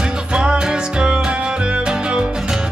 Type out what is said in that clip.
She's the finest girl I'd ever know.